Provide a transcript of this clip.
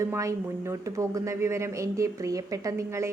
മുന്നോട്ടു പോകുന്ന വിവരം എന്റെ പ്രിയപ്പെട്ട നിങ്ങളെ.